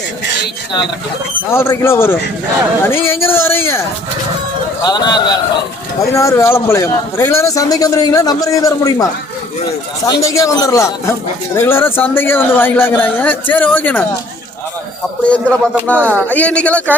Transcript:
4.5 kilo வரும். நீங்க எங்கிருந்து வரீங்க? 16 வேலம்பாளையம். ரெகுலரா சந்தைக்கு வந்துருவீங்களா? நம்பர் எதுவும் தர முடியுமா? சந்தைக்கே வந்துடலாம். ரெகுலரா சந்தைக்கே வந்து வாங்கிக்கலாங்கிறாங்க. சரி, ஓகேண்ணா. அப்படியே இதுல பார்த்தோம்னா ஐயா இன்னைக்கெல்லாம்.